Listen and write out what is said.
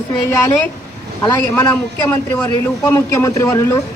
వేయాలి. అలాగే మన ముఖ్యమంత్రి వర్యులు, ఉప ముఖ్యమంత్రి వర్యులు.